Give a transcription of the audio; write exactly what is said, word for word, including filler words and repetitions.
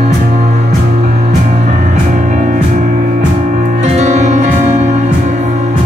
(no speech)